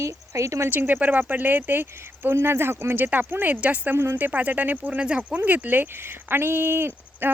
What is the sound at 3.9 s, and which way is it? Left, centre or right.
Speech, right.